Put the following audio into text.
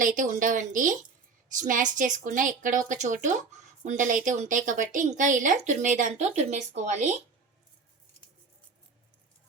అయితే ఉండవండి. స్మాష్ చేసుకున్న ఎక్కడో ఒక చోటు ఉండలు అయితే ఉంటాయి కాబట్టి ఇంకా ఇలా తురిమేదాంతో తురిమేసుకోవాలి.